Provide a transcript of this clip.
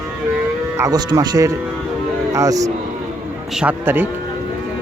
August মাসের আজ 7 তারিখ।